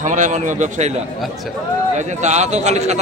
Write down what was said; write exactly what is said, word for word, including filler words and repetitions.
আমরা মানে ব্যবসায়ীরা। আচ্ছা। তা তো খালি।